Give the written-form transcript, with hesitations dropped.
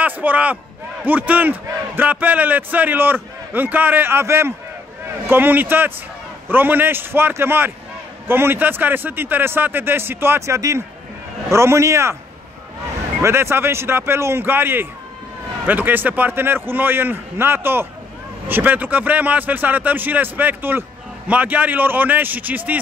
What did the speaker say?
Diaspora, purtând drapelele țărilor în care avem comunități românești foarte mari, comunități care sunt interesate de situația din România. Vedeți, avem și drapelul Ungariei, pentru că este partener cu noi în NATO și pentru că vrem astfel să arătăm și respectul maghiarilor onești și cinstiți.